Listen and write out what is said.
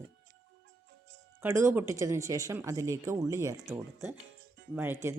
കടുക് പൊട്ടിച്ചതിന് ശേഷം അതിലേക്ക് ഉള്ളി ചേർത്ത് കൊടുത്ത് വഴറ്റിയതിന്.